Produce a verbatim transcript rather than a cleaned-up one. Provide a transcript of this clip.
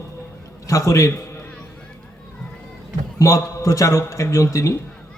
ঠাকুরের মত প্রচারক একজন তিনি।